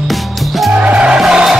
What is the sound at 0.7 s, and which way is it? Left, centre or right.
Music, right.